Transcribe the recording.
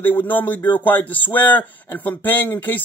They would normally be required to swear, and from paying in case